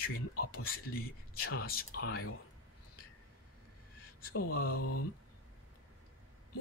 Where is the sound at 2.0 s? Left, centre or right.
Left.